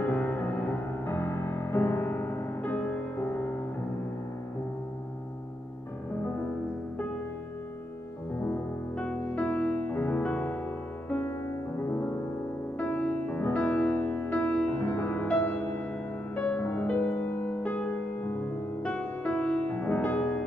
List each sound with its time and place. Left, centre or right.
0.1 s music: left
1.0 s music: left
8.4 s music: left
12.7 s music: centre
18.8 s music: centre